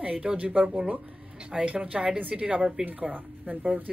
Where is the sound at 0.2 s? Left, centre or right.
Right.